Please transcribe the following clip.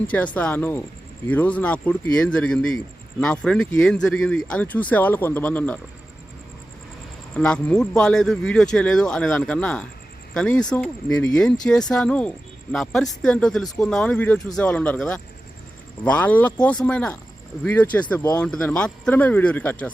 చేస్తాను, ఈరోజు నా కొడుకు ఏం జరిగింది, నా ఫ్రెండ్కి ఏం జరిగింది అని చూసేవాళ్ళు కొంతమంది ఉన్నారు. నాకు మూడ్ బాగాలేదు, వీడియో చేయలేదు అనే దానికన్నా కనీసం నేను ఏం చేశాను, నా పరిస్థితి ఏంటో తెలుసుకుందామని వీడియో చూసేవాళ్ళు ఉన్నారు కదా. వాళ్ళ కోసమైనా వీడియో చేస్తే బాగుంటుందని మాత్రమే వీడియో రికార్డ్ చేస్తాను.